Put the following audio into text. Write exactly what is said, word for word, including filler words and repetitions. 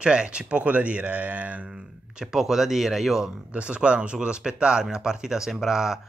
Cioè, c'è poco da dire, c'è poco da dire. Io da questa squadra non so cosa aspettarmi, la partita sembra.